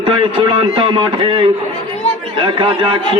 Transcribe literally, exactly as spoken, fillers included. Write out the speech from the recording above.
এই চূড়ান্ত মাঠে দেখা যাক কি।